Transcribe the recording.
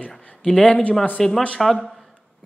Guilherme de Macedo Machado.